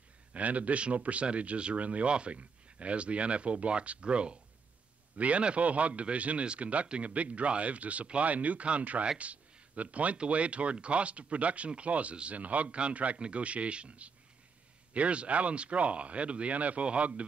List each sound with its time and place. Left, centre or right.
0.3 s speech: right